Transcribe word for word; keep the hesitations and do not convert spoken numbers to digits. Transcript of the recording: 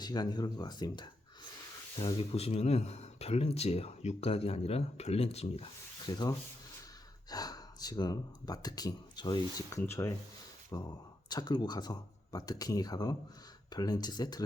시간이 흐른 것 같습니다. 자, 여기 보시면은 별렌치예요. 육각이 아니라 별렌치입니다. 그래서 자, 지금 마트킹, 저희 집 근처에 어, 차 끌고 가서 마트킹에 가서 별렌치 세트를.